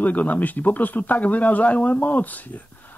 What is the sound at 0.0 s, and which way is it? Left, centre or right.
Speech, left.